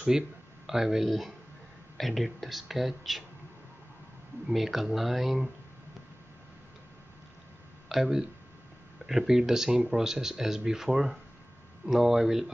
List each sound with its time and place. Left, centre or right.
0.7 s speech: centre
4.5 s speech: centre
7.9 s speech: centre